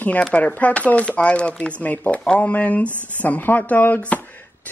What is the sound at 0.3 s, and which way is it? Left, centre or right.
Speech, centre.